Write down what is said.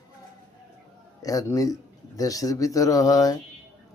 এর দেশের ভিতরে হয়।